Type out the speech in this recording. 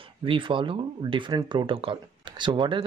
We follow different protocol. So what are the